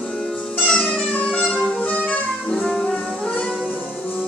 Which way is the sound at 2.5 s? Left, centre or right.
Centre.